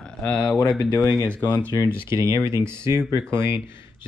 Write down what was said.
What I've been doing is going through and just getting everything super clean.